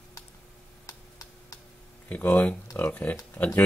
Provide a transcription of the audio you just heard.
Keep going. Okay, until